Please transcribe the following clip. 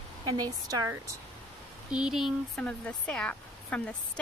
And they start eating some of the sap from the stem.